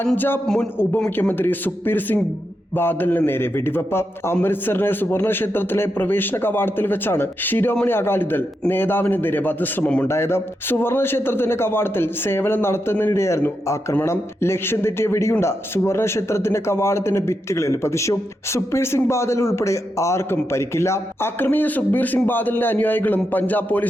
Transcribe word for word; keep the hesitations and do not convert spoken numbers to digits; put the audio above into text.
പഞ്ചാബ് മുൻ ഉപമുഖ്യമന്ത്രി സുഖ്ബീർ സിംഗ് ബാദലിന് നേരെ വെടിവെപ്പ്. അമൃത്സറിലെ സുവർണ ക്ഷേത്രത്തിലെ പ്രവേശന കവാടത്തിൽ വെച്ചാണ് ശിരോമണി അകാലിദൾ നേതാവിനെതിരെ വധശ്രമമുണ്ടായത്. സുവർണ ക്ഷേത്രത്തിന്റെ കവാടത്തിൽ സേവനം നടത്തുന്നതിനിടെയായിരുന്നു ആക്രമണം. ലക്ഷ്യം തെറ്റിയ വെടിയുണ്ട സുവർണ ക്ഷേത്രത്തിന്റെ കവാടത്തിന്റെ ഭിത്തികളിൽ പതിച്ചു. സുഖ്ബീർ സിംഗ് ബാദൽ ഉൾപ്പെടെ ആർക്കും പരിക്കില്ല. അക്രമിയെ സുഖ്ബീർ സിംഗ് ബാദലിന്റെ അനുയായികളും പഞ്ചാബ് പോലീസ്.